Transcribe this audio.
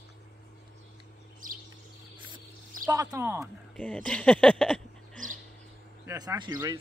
Spot on! Good. Yeah, it's actually right.